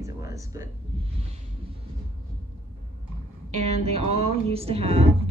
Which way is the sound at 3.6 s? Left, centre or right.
Centre.